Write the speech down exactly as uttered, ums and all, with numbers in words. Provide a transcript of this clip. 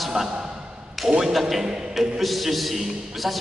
島、大分県別府市出身、武蔵。